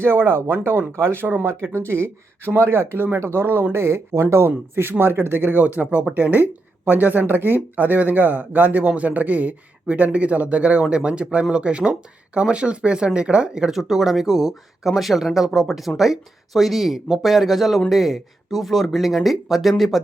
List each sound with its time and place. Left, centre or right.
0.0 s speech: right
1.7 s speech: right
4.4 s speech: right
6.1 s speech: right; by 13.7 s centre
13.7 s speech: centre